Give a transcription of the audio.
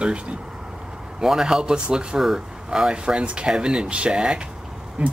Thirsty. Want to help us look for my friends Kevin and Shaq?